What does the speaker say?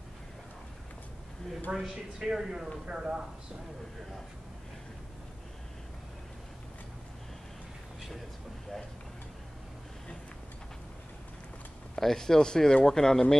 You bring sheets here, you're gonna repair the ops. I'm gonna repair ops. We should have somebody vacuum. I still see they're working on the main.